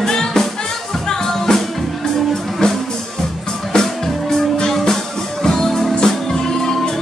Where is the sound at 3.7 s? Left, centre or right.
Centre.